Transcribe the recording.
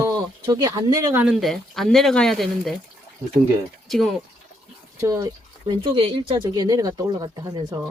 저게 안 내려가는데, 안 내려가야 되는데. 어떤 게? 지금 저 왼쪽에 일자 저게 내려갔다 올라갔다 하면서.